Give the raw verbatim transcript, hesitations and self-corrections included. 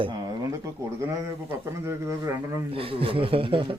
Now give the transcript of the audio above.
ആ, അതുകൊണ്ട് ഇപ്പൊ കൊടുക്കുന്നത് ഇപ്പൊ പത്തെണ്ണം ചോദിക്കുന്നവർക്ക് രണ്ടെണ്ണം കൊടുത്തു.